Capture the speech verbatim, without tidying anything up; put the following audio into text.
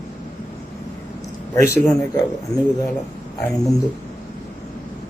వయసులోనే కాదు, అన్ని విధాల ఆయన ముందు.